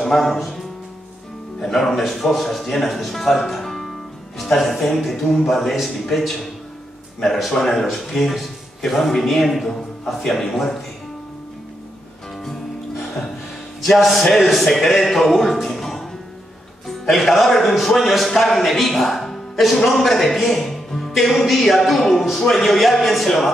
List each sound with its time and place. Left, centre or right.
0.0 s speech: centre
1.6 s a man's voice: centre
13.7 s a man's voice: centre